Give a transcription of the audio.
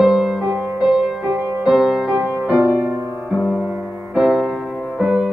(no speech)